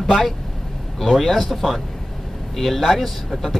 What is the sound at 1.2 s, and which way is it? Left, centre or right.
Speech, centre.